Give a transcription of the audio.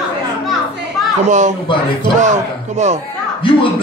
Come on. Come on. Come on. You was